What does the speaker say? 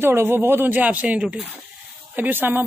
तोड़ो, वो बहुत ऊंचे, आपसे नहीं टूटेगा। अभी उसामा।